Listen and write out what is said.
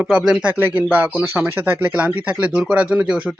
Problem থাকলে কিংবা কোনো সমস্যা থাকলে, ক্লান্তি থাকলে দূর করার জন্য যে ওষুধ।